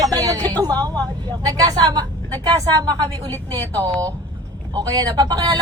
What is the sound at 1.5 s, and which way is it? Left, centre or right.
Speech, right.